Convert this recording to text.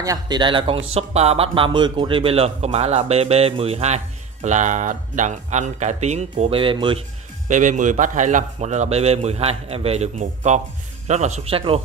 Nha. Thì đây là con Super Bass 30 của JBL, có mã là BB12, là đàn anh cải tiến của BB10. BB10 Bass 25, còn đây là BB12, em về được một con rất là xuất sắc luôn.